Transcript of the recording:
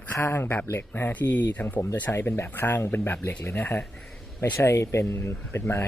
ข้างแบบเหล็กนะฮะที่ทางผมจะใช้เป็นแบบข้างเป็นแบบเหล็กเลยนะฮะ ไม่ใช่เป็นไม้